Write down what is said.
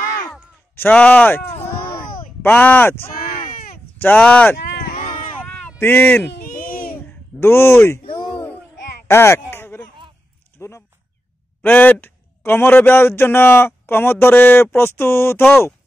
6, 5, 4, 3, 2, 1। Prayed কোমরে ব্যায়ামের জন্য কোমর ধরে প্রস্তুত হও।